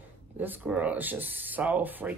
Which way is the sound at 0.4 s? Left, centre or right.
Centre.